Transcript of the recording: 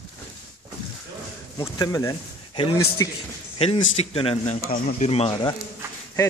Muhtemelen Helenistik dönemden kalma bir mağara. Her